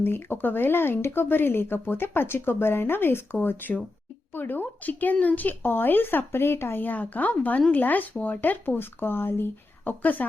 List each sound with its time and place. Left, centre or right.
0.0 s speech: left